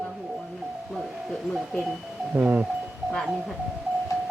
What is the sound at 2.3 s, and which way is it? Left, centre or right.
Livestock, right.